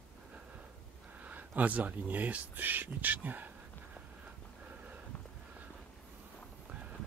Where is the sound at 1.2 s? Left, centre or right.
Right.